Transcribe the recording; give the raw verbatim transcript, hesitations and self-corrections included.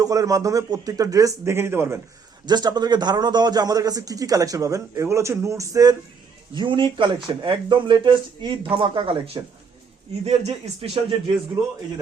কলের মাধ্যমে প্রত্যেকটা ড্রেস দেখে নিতে পারবেন। জাস্ট আপনাদেরকে ধারণা দেওয়া যে আমাদের কাছে কি কি কালেকশন পাবেন। এগুলো হচ্ছে নুটসের ইউনিক কালেকশন, একদম লেটেস্ট ঈদ ধামাকা কালেকশন, ঈদের যে স্পেশাল যে ড্রেসগুলো, এই যে।